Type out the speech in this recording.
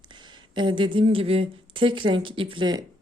Dediğim gibi tek renk iple.